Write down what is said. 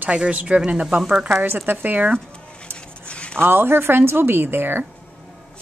Tigers driven in the bumper cars at the fair. All her friends will be there.